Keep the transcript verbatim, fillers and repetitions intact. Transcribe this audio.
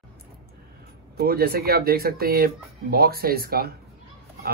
तो जैसे कि आप देख सकते हैं ये बॉक्स है इसका।